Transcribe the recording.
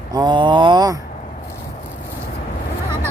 อ๋อ